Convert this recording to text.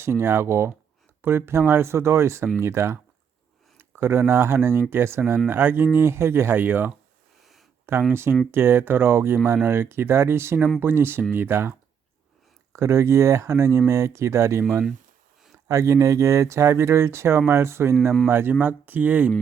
시냐고 불평할 수도 있습니다. 그러나 하느님께서는 악인이 회개하여 당신께 돌아오기만을 기다리시는 분이십니다. 그러기에 하느님의 기다림은 악인에게 자비를 체험할 수 있는 마지막 기회입니다.